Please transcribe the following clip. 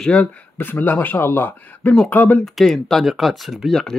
رجال بسم الله ما شاء الله. بالمقابل كاين تعليقات سلبية.